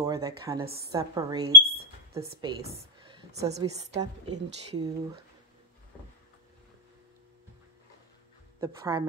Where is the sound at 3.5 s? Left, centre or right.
Right.